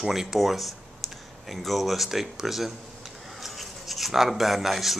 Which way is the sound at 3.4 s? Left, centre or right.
Centre.